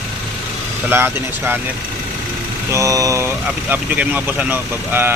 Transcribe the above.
Kailangan natin ng scanner. So, apit nyo kay mga boss ano,